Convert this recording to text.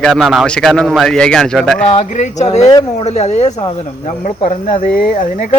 കാരനാണ് ആവശ്യക്കാരനൊന്ന് മര്യാദ കാണിച്ചോട്ടെ. നമ്മൾ ആഗ്രഹിച്ച അതേ മോഡൽ, അതേ സാധനം, നമ്മൾ പറഞ്ഞ അതേ അതിനേക്കാൾ.